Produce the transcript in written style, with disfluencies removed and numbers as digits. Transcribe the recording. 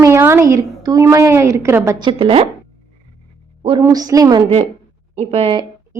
தூய்மையாக இருக்கிற பட்சத்தில் ஒரு முஸ்லீம் வந்து இப்போ.